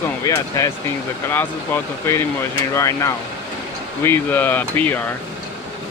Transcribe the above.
We are testing the glass bottle filling machine right now with beer.